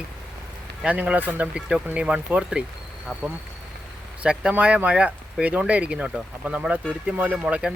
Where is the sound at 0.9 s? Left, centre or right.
Centre.